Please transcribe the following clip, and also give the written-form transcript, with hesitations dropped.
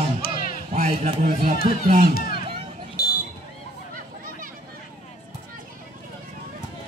Baik dilakukan sudah Putra.